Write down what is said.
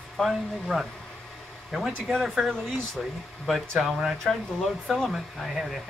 Finally running. It went together fairly easily, but when I tried to load filament, I had a